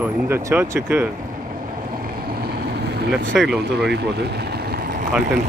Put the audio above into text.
இந்த சர்ச்சுக்கு லெஃப்ட் சைடில் வந்து ஒரு வழி போகுது, கால்டன்.